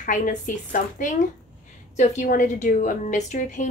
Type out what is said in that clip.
Kind of see something. So if you wanted to do a mystery painting,